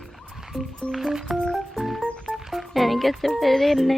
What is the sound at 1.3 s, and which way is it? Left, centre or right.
Music, centre.